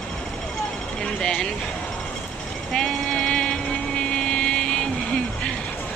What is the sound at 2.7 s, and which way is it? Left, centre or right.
Vehicle, centre.